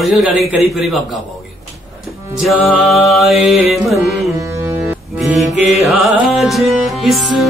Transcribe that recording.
Original गाने के करीब करीब आप गा पाओगे। जाए मन भीगे आज इस।